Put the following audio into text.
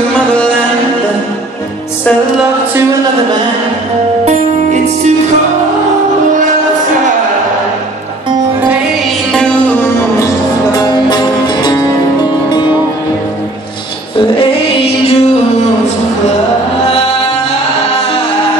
Motherland and sell love to another man. It's too cold outside for angels to fly. For angels to fly.